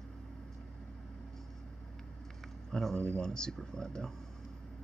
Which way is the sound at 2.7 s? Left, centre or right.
Centre.